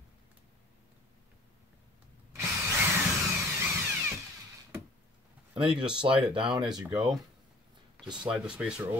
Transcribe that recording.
And then you can just slide it down as you go. Just slide the spacer